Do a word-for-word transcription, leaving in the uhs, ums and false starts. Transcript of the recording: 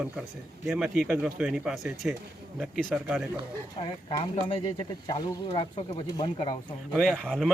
કરશે. બેમાંથી એક જ રસ્તો એની પાસે છે, નક્કી સરકારે કરવાનો છે. આ કામ તમે જે છે તે ચાલુ રાખશો કે પછી બંધ કરાવશો? હવે હાલમાં.